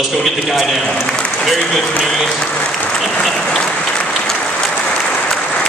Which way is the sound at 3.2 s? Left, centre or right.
Centre.